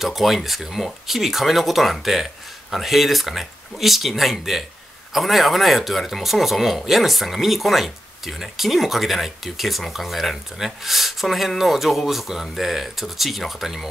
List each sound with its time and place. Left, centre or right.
0.0 s speech: centre